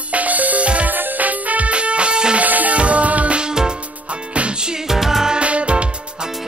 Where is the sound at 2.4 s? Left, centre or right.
Right.